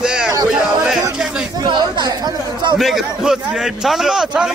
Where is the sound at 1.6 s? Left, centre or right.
Right.